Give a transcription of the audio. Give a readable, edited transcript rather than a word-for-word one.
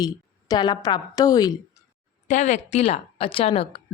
त्याला प्राप्त होईल. त्या व्यक्तीला अचानक.